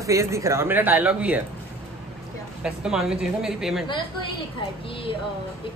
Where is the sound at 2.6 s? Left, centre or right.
Centre.